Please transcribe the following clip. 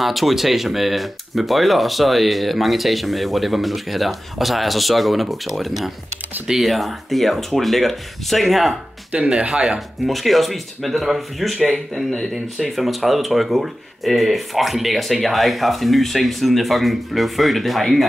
Har to etager med bøjler, og så mange etager med whatever man nu skal have der. Og så har jeg så sokker og underbukser over i den her. Så det er utroligt lækkert. Sengen her, den har jeg måske også vist, men den er i hvert fald fra Jysk af. Det er en C35, tror jeg, Gold. Fucking lækker seng. Jeg har ikke haft en ny seng, siden jeg fucking blev født, og det har jeg ikke engang.